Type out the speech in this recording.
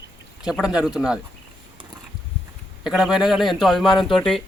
చెప్పడం జరుగుతున్నది. ఎక్కడ పోయినా కానీ ఎంతో అభిమానంతో.